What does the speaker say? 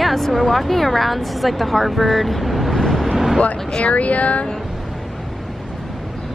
Yeah, so we're walking around. This is like the Harvard area.